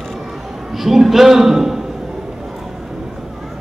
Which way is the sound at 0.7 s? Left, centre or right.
Centre.